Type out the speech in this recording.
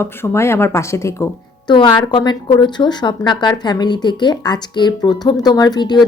সময় আমার পাশে থেকো। তো আর কমেন্ট করেছো স্বপ্নাকার ফ্যামিলি থেকে, আজকের প্রথম তোমার ভিডিও।